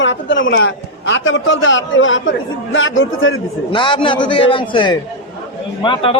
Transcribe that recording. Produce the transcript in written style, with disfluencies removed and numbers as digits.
হাতে দিলাম না, হাতে আবার তলতে হাতে না ধরতে ছেড়ে দিছে। না, আপনি হাতে দিকে ভাঙছে। মাথাটা।